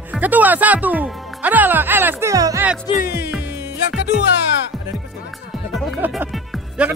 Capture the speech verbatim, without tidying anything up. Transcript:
Ketua satu adalah L S T L H D. Yang kedua ada request nggak? Yang